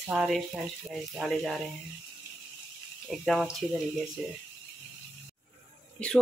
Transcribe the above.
सारे French fries डाले जा रहे हैं एकदम अच्छी तरीके से। इसको।